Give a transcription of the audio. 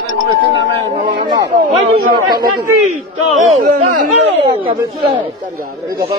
Stai zitto!